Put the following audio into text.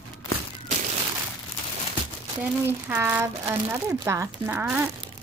Then we have another bath mat.